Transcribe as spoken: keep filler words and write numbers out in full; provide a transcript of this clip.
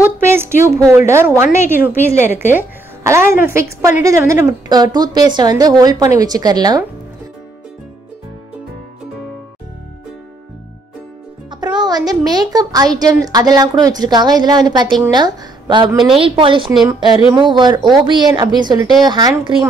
Tooth paste tube holder one eighty ருபீஸில் இருக்குது. அழகாக நம்ம ஃபிக்ஸ் பண்ணிவிட்டு இதில் வந்து நம்ம டூத் பேஸ்ட்டை வந்து ஹோல்ட் பண்ணி வச்சுக்கலாம். அப்புறமா வந்து மேக்கப் ஐட்டம்ஸ் அதெல்லாம் கூட வச்சுருக்காங்க. இதெல்லாம் வந்து பார்த்தீங்கன்னா nail polish remover, ஓபிஎன் அப்படின்னு சொல்லிட்டு ஹேண்ட் க்ரீம்.